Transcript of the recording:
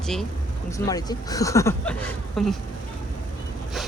무슨 말이지?